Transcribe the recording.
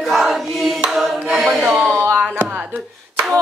가기 전에. 한 번 더. 하나 둘.